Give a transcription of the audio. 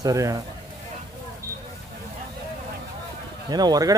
ಸರಿ ಅಣ್ಣ, ಏನೋ ಹೊರಗಡೆ.